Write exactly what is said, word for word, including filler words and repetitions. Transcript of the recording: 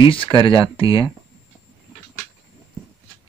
कर जाती है।